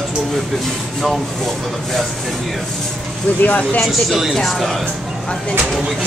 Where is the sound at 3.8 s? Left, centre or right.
Centre.